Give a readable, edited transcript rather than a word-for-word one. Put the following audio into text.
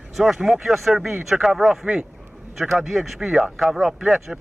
Se është mu kjo Serbi që ka vra fmi, që ka djeg shpia, ka vra pleq e.